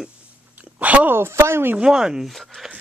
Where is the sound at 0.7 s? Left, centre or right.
Right.